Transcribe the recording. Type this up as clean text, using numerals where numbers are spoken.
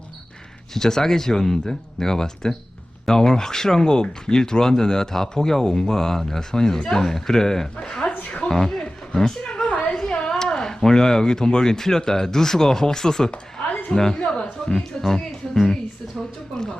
진짜 싸게 지었는데 내가 봤을 때. 나 오늘 확실한 거 일 들어왔는데 내가 다 포기하고 온 거야. 내가 선이 너 때문에. 그래. 아, 다 거기를 응? 확실한 거 봐야지야. 오늘 내가 여기 돈 벌긴 틀렸다. 누수가 없어서. 아니 저기 일로 와봐. 저기 저쪽에 있어. 저쪽 방 봐.